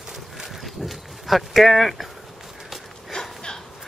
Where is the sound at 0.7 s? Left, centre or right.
Centre.